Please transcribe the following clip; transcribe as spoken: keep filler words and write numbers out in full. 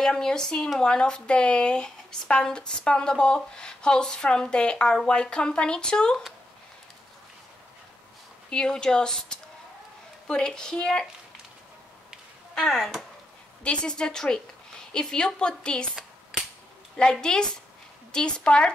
I am using one of the expandable hose from the R Y Company too. You just put it here, and this is the trick. If you put this like this, this part